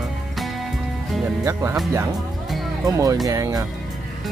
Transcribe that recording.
Nhìn rất là hấp dẫn. Có 10.000 à.